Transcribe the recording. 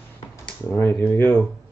All right, here we go.